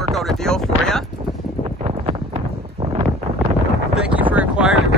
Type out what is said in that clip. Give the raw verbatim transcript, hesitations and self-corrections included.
Work out a deal for you. Thank you for inquiring.